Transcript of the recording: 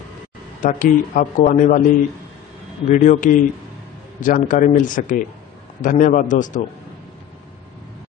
ताकि आपको आने वाली वीडियो की जानकारी मिल सके। धन्यवाद दोस्तों।